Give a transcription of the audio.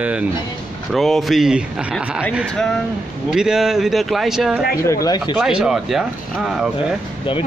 Profi. Jetzt eingetragen. Wieder gleiche Wieder gleiche Gleicher Ort, ja? Ah, okay. Ja, damit.